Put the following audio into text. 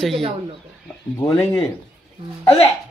चाहिए। बोलेंगे। अरे।